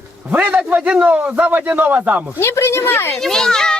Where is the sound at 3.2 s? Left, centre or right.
Centre.